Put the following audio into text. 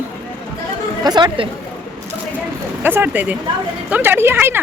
कसं वाटतंय? कसं वाटतंय ते? तुमच्याकडे ही आहे ना?